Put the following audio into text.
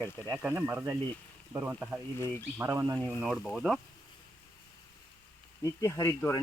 ಹೇಳ್ತಾರೆ. ಯಾಕಂದರೆ ಮರದಲ್ಲಿ ಬರುವಂತಹ, ಇಲ್ಲಿ ಮರವನ್ನು ನೀವು ನೋಡ್ಬೋದು. ನಿತ್ಯ ಹರಿದ್ವರ್ಣ.